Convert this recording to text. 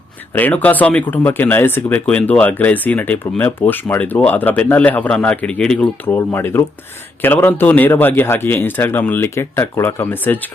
ರೇಣುಕಾಸ್ವಾಮಿ ಕುಟುಂಬಕ್ಕೆ ನ್ಯಾಯ ಸಿಗಬೇಕು ಎಂದು ಆಗ್ರಹಿಸಿ ನಟಿ ರಮ್ಯಾ ಪೋಸ್ಟ್ ಮಾಡಿದ್ರು. ಅದರ ಬೆನ್ನಲ್ಲೇ ಅವರನ್ನ ಕಿಡಿಗೇಡಿಗಳು ಟ್ರೋಲ್ ಮಾಡಿದ್ರು. ಕೆಲವರಂತೂ ನೇರವಾಗಿ ಆಕೆಗೆ ಇನ್ಸ್ಟಾಗ್ರಾಂನಲ್ಲಿ ಕೆಟ್ಟ ಕೊಳಕ ಮೆಸೇಜ್.